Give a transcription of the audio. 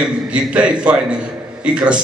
Дітей файних і красивих.